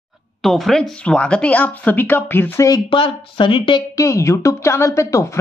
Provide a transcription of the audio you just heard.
तो फ्रेंड्स, स्वागत है आप सभी का फिर से एक बार सनी टेक के यूट्यूब चैनल पे। तो।